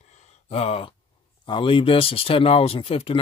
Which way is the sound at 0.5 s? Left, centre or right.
Left.